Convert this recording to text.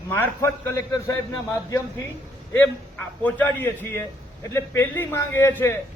મારફત કલેક્ટર સાહેબના માધ્યમથી એ પહોંચાડીએ છીએ. એટલે પહેલી માંગ એ છે.